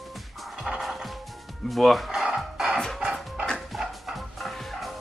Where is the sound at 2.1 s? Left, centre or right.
Centre.